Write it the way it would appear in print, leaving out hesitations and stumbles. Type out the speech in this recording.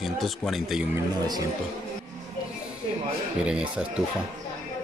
141.900. Miren esa estufa.